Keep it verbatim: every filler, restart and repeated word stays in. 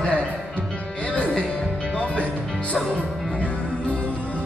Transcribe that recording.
That everything gonna be so.